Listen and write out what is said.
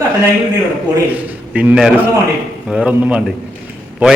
പിന്നെ വേറൊന്നും വേണ്ടേ.